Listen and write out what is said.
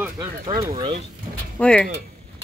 Look, there's a turtle, Rose. Where? Look.